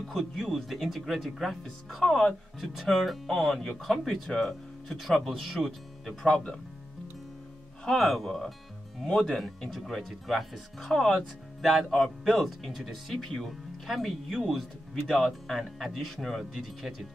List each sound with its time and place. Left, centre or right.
0.0 s speech: centre
5.6 s speech: centre
8.0 s speech: centre
9.0 s speech: centre
9.4 s speech: centre